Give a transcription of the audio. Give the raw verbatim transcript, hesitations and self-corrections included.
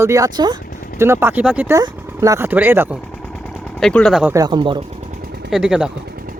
দিয়ে আছে যেন পাখি পাখিতে না খাতে পারে। এই দেখো, এই কুলটা দেখো কিরকম বড়, এদিকে দেখো।